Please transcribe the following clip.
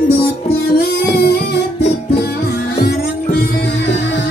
Nyambut gawe bebarengan.